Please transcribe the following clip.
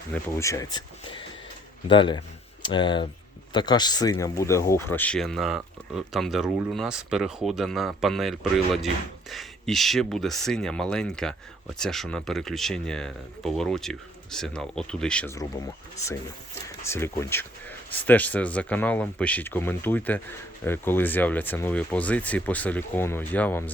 Не виходить. Далі. Така ж синя буде гофра ще на там, де руль у нас переходить на панель приладів. І ще буде синя маленька, оця, що на переключення поворотів сигнал. Отуди ще зробимо синю силікончик. Стежте за каналом, пишіть, коментуйте, коли з'являться нові позиції по силікону, я вам.